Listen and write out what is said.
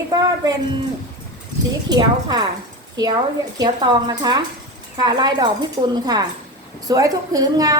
ก็เป็น สีเขียวค่ะ เขียวเขียวตองนะคะ ค่ะลายดอกพิกุลค่ะ สวยทุกผืนงาม